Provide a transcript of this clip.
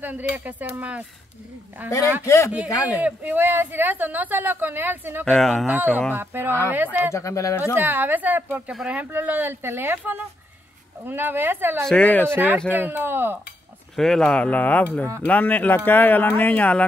Tendría que ser más. Ajá. ¿Pero en qué? Explicarle. Y voy a decir esto, no solo con él, sino que con todos, va. Pero a veces, ya cambia la versión. O sea, a veces, porque por ejemplo lo del teléfono, una vez se la vino a lograr quien no. Sí, la Afle, la calle, la niña.